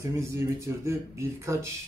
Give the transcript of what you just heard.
Temizliği bitirdi. Birkaç